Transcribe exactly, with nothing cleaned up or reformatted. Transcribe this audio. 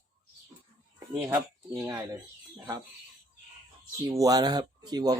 นี่ครับง่ายๆเลยนะครับ ขี้วัวนะครับขี้วัว